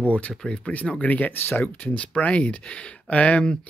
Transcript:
Waterproof, but it's not going to get soaked and sprayed.